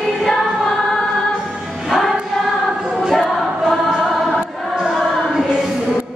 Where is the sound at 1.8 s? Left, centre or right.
Centre.